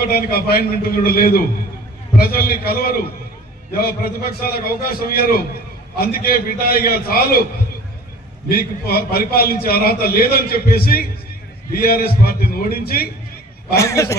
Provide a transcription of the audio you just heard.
కలవడానికి అపాయింట్మెంట్ కూడా లేదు. ప్రజల్ని కలవరు, ప్రతిపక్షాలకు అవకాశం ఇయ్యరు. అందుకే బిటాయిగా చాలు, మీకు పరిపాలించే అర్హత లేదని చెప్పేసి బీఆర్ఎస్ పార్టీని ఓడించి కాంగ్రెస్.